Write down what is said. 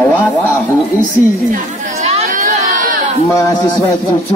Tahu isi. Mahasiswa jujur.